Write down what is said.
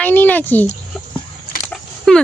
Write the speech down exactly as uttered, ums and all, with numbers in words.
হয়নি নাকি?